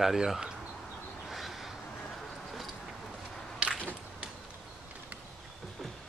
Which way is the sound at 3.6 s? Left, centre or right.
Right.